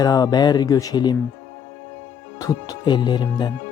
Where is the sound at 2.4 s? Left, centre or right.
Centre.